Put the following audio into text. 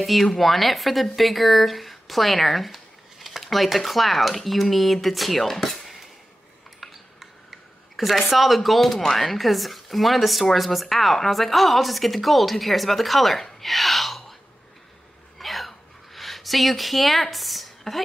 If you want it for the bigger planner, like the Kloud, you need the teal. Because I saw the gold one, because one of the stores was out, and I was like, oh, I'll just get the gold. Who cares about the color? No. No. So you can't, I thought